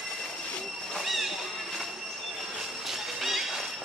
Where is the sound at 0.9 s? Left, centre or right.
Centre.